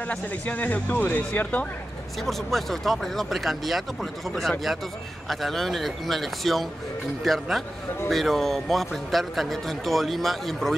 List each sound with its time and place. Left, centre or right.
0.1 s speech: left
2.2 s speech: centre